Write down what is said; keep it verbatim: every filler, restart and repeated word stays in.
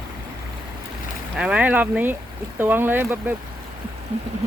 เอาไหมรอบนี้อีกตวงเลยแบบแบบ